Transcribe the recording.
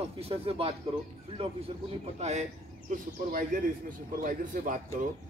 Officer से बात करो, फील्ड ऑफिसर को नहीं पता है तो सुपरवाइजर, इसमें सुपरवाइजर से बात करो।